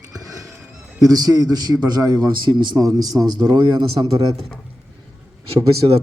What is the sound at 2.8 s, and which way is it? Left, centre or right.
A man's voice, right.